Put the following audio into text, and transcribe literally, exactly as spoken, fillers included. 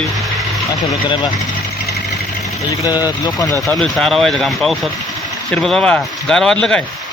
अशा प्रकारे बा. तर इकडं लोकांचा चालू आहे चारा व्हायचं काम पावसात. शिरपत बाबा, गार वाजलं काय?